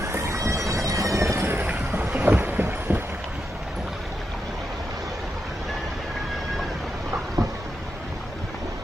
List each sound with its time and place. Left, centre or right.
0.0 s bagpipes: right
1.4 s train: right
2.0 s vehicle: right